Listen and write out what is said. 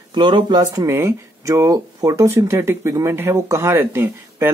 Chloroplast में जो photosynthetic pigment है वो कहाँ रहते हैं?